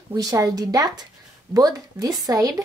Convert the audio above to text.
We shall deduct both this side.